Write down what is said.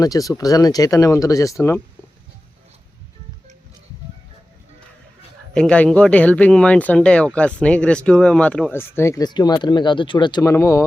చేస్తూ ప్రజల్ని చైతన్యవంతులు చేస్తున్నాం. ఇంకా ఇంకోటి హెల్పింగ్ మైండ్స్ అంటే ఒక స్నేక్ రెస్క్యూ మాత్రమే కాదు, చూడొచ్చు మనము.